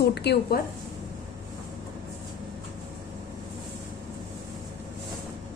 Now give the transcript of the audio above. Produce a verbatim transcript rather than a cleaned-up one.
Suit के ऊपर।